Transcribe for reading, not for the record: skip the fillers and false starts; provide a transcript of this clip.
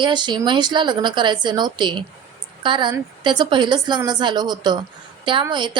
प्रियाशी महेशला लग्न करायचे नव्हते, कारण त्याचं पहिलंच लग्न झालं होतं. त्यामुळे.